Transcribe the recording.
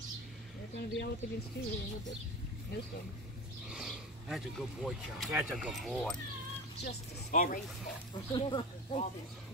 They're going to be all up against you here in a little bit. Most of them. That's a good boy, Chuck. That's a good boy. Just disgraceful. All these.